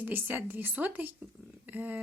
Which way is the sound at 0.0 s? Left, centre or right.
Right.